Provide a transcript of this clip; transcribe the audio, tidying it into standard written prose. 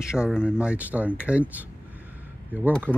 Showroom in Maidstone, Kent. You're welcome.